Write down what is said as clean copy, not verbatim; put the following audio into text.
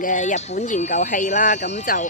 嘅日本研究器啦，咁就。